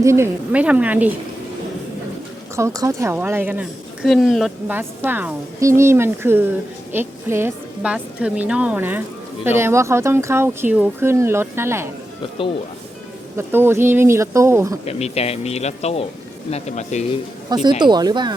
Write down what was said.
ที่หนึ่งไม่ทำงานดิ เขาเข้าแถวอะไรกันอ่ะ ขึ้นรถบัสเปล่า ที่นี่มันคือ Express Bus Terminal นะ แสดงว่าเขาต้องเข้าคิวขึ้นรถนั่นแหละ รถตู้เหรอ รถตู้ที่นี่ไม่มีรถตู้ แต่มีรถตู้น่าจะมาซื้อ เขาซื้อตั๋วหรือเปล่า